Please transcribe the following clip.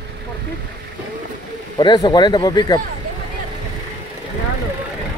Por eso, 40 por pica.